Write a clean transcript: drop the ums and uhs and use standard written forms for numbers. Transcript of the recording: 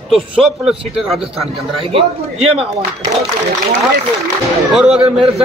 तो 100+ सीटें राजस्थान के अंदर आएगी, ये मैं आह्वान करता हूँ। और अगर मेरे।